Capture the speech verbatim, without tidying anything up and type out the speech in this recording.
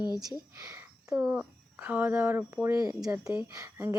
নিয়েছি। তো খাওয়া দাওয়ার পরে যাতে।